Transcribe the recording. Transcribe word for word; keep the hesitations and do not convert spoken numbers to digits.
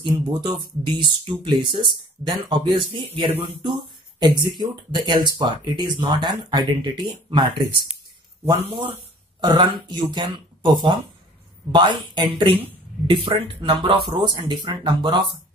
In both of these two places, then obviously we are going to execute the else part. It is not an identity matrix. One more run you can perform by entering different number of rows and different number of